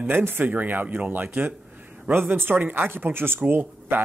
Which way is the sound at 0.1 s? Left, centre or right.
Right.